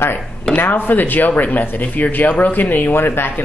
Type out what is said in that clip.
Alright, now for the jailbreak method. If you're jailbroken and you want it back in